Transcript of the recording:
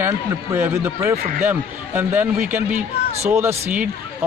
With the prayer for them, and then we can be sow the seed.